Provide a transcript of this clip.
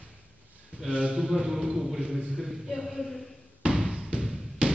Tuhle tu ruku budeš mít skrytou. Jo, dobře.